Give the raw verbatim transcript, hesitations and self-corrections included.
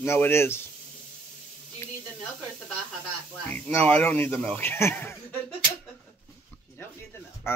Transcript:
No, it is. Do you need the milk or is the Baja Blast? No, I don't need the milk. You don't need the milk.